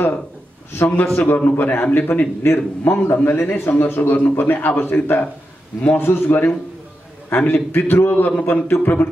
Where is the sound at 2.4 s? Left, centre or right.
Left.